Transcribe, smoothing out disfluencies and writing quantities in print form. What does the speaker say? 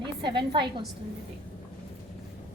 75కి వస్తుంది ఇది.